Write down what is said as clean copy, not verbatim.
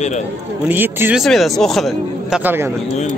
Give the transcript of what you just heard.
Buni 700 bo'lsa berasiz oxiri taqalgani.